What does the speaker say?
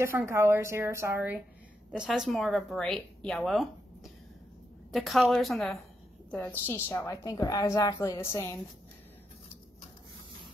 Different colors here, sorry. This has more of a bright yellow. The colors on the seashell, I think, are exactly the same.